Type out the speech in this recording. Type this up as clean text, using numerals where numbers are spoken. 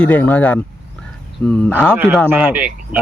เด้งเนาะอาจารย์ เอาพี่น้องนะครับ เด้ง